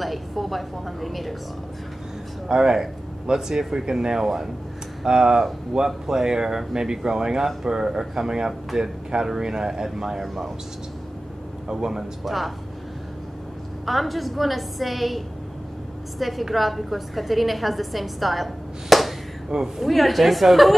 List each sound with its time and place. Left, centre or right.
0.0 s a woman's voice: centre
2.4 s a woman's voice: centre
11.7 s speech: centre
12.3 s a woman's voice: centre
13.8 s a woman's voice: centre